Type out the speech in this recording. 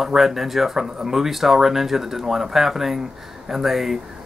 Red Ninja from a movie-style Red Ninja that didn't wind up happening, and they